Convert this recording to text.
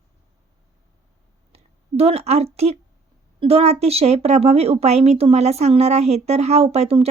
दोन अतिशय प्रभावी उपाय मी तुम्हाला सांगणार आहे. तर हा उपाय तुमच्या